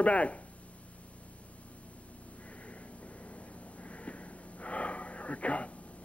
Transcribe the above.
Back. Erica.